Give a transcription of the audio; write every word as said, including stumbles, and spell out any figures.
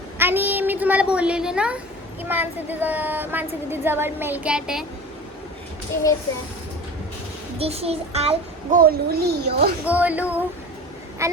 आणि मी तुम्हाला बोललेली ना की मानसी दिदी मानसी दिदी जवळ मेल कॅट आहे, ते हेच आहे. This is all Golu Leo. Golu. आणि.